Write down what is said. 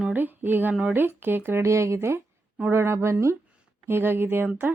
ನೋಡಿ, ಈಗ ನೋಡಿ ಕೇಕ್ ರೆಡಿಯಾಗಿದೆ. ನೋಡೋಣ ಬನ್ನಿ ಹೇಗಾಗಿದೆ ಅಂತ.